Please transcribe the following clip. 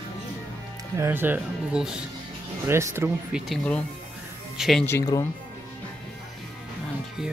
There's a Google's restroom, fitting room, changing room, and here.